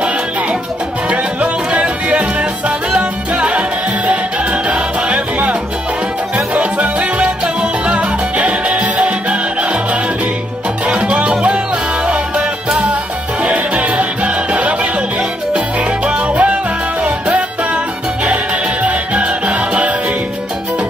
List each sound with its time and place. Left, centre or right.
1.1 s music: right
10.9 s salsa music: right
12.1 s music: right
16.1 s salsa music: right
18.2 s music: right